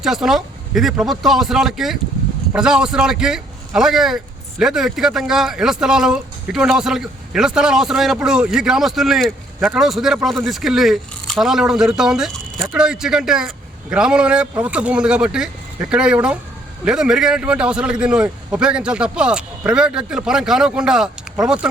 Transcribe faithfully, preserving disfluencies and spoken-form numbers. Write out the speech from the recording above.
చేస్తున్నాం. ఇది ప్రభుత్వ అవసరాలకి, ప్రజా అవసరాలకి, అలాగే లేదు వ్యక్తిగతంగా ఇళ్ల స్థలాలు ఇటువంటి అవసరాలకి, ఇళ్ల స్థలాలు అవసరమైనప్పుడు ఈ గ్రామస్తుల్ని ఎక్కడో సుదూర ప్రాంతం తీసుకెళ్లి స్థలాలు ఇవ్వడం జరుగుతూ ఉంది. ఎక్కడో ఇచ్చే కంటే గ్రామంలోనే ప్రభుత్వ భూమి ఉంది కాబట్టి ఇక్కడే ఇవ్వడం, లేదా మెరుగైనటువంటి అవసరాలకి దీన్ని ఉపయోగించాలి తప్ప ప్రైవేట్ వ్యక్తుల పరం కానివ్వకుండా ప్రభుత్వం.